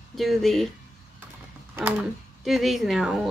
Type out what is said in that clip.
Do these now.